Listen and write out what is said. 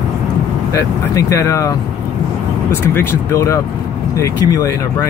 That I think that those convictions build up, they accumulate in our brain.